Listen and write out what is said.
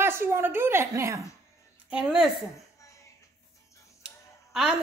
Why she want to do that now? And listen, I'm